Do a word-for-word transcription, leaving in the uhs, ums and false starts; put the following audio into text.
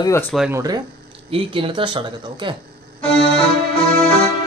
ಇವಾಗ ಸ್ಲೋ ಆಗಿ ನೋಡ್ರಿ, ಈ ಕೀ ಸ್ಟಾರ್ಟ್ ಆಗುತ್ತೆ. ಓಕೆ.